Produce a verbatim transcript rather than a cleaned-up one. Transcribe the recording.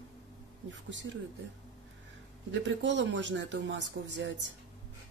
Не фокусирует, да? Для прикола можно эту маску взять.